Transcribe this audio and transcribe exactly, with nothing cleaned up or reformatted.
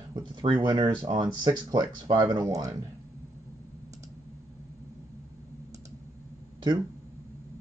With the three winners on six clicks, five and a one. Two.